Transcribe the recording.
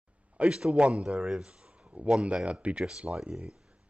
I used to wonder if one day I'd be just like you.